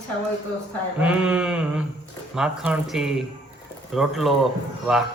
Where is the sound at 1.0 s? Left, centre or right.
Centre.